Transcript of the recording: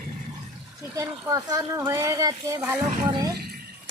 Chicken কষানো হয়ে গেছে ভালো করে।